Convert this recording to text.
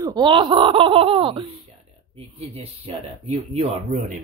Oh! Shut up. You just shut up. You are ruining.